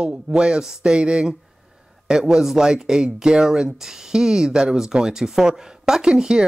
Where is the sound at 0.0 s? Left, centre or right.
Centre.